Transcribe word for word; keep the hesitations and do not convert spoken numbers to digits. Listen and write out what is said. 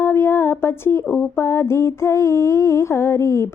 આવ્યા પછી ઉપાધિ થઈ. હરિ.